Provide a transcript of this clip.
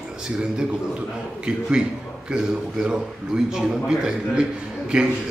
Si rende conto che qui operò Luigi Vanvitelli, che